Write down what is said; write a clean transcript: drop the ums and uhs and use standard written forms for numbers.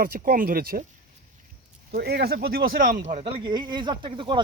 চেয়ে কম ধরেছে। তো এই গাছে প্রতি বছর আম ধরে, তাহলে কি এই জাতটা কিন্তু করা।